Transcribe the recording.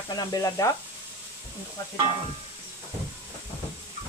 Akan ambil lada untuk kasih taruh.